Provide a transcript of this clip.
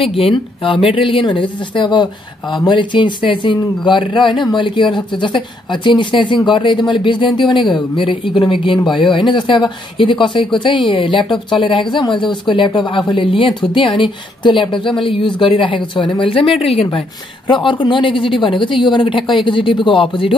Gain, material gain भनेको चाहिँ जस्तै अब मैले चेन स्न्याचिङ गरेर हैन मैले के गर्न सक्छु, जस्तै चेन स्न्याचिङ गरेर यदि मैले बेच्दैन थियो भने मेरो इकोनोमिक गेन भयो हैन। जस्तै अब यदि कसैको चाहिँ ल्यापटप चलाइरहेको छ, मैले चाहिँ उसको ल्यापटप आफूले लिएँ, थुत्दिएँ अनि त्यो ल्यापटप चाहिँ मैले युज गरिराखेको छु भने मैले चाहिँ मेटेरियल गेन पाएँ। र अर्को नन एक्जिक्युटिभ भनेको चाहिँ यो भनेको ठ्याक्कै एक्जिक्युटिभको अपोजिट हो।